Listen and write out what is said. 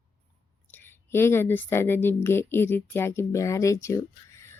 ಹೇಗೆ ಅನ್ನಿಸ್ತಾ ಇದೆ ನಿಮಗೆ ಈ ರೀತಿಯಾಗಿ ಮ್ಯಾರೇಜು?